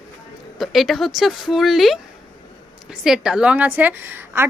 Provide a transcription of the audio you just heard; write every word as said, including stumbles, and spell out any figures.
তো এটা হচ্ছে ফুললি সেটটা, লং আছে আট।